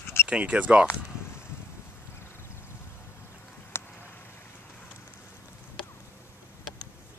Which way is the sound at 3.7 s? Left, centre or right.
Left.